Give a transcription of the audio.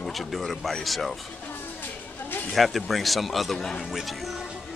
With your daughter by yourself. You have to bring some other woman with you.